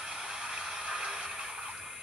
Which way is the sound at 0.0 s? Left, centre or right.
Right.